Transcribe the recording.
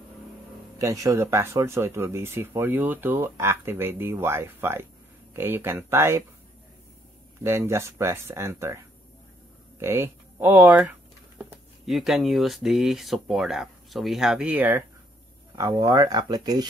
You can show the password, so it will be easy for you to activate the Wi-Fi. Okay, you can type, then just press enter. Okay, or you can use the support app. So we have here our application.